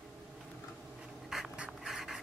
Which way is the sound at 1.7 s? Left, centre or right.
Centre.